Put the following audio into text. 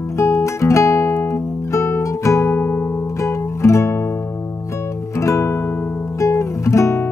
(no speech)